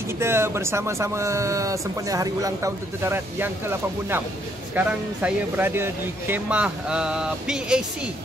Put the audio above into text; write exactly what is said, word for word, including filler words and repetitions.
Kita bersama-sama sempena hari ulang tahun Tentera Darat yang ke lapan puluh enam. Sekarang saya berada di kemah uh, P A C.